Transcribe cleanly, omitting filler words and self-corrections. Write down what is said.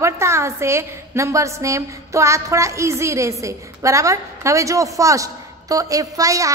આવડતા હશે numbers name, તો આ થોડા ઇઝી રહેશે, બરાબર? હવે જો ફર્સ્ટ તો FI.